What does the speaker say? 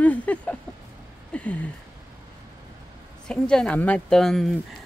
생전 안 맞던.